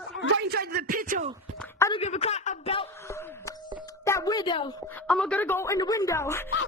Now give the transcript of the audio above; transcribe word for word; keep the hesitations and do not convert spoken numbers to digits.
Right inside the pito. I don't give a crap about that window. I'm gonna go in the window.